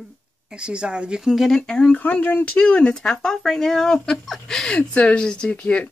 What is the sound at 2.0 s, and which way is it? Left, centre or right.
Speech, left.